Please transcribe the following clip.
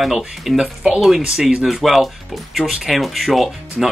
Final in the following season as well, but just came up short to